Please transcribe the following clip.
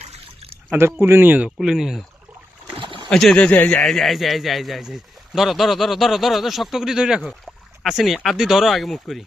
আদার কুলে নিয়ে যাও, কুলে নিয়ে যাও। আচ্ছা, আচ্ছা, আচ্ছা, আচ্ছা, আচ্ছা, আচ্ছা, আচ্ছা, আচ্ছা, ধরো ধরো ধরো ধরো ধরো ধরো, শক্ত করে ধরে রাখো। আসেনি আদি, ধরো আগে মুখ করি।